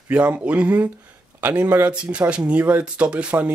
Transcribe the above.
Wir haben unten an den Magazintaschen jeweils doppelt vernäht.